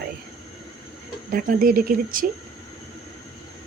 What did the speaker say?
ঢাকনা দিয়ে ডেকে দিচ্ছি।